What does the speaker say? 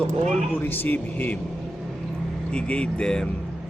To all who received Him, He gave them